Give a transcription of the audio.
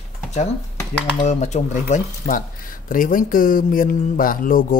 អញ្ចឹងយើងមកមើលមកជុំនេះវិញបាទនេះវិញគឺមានបាទ logo។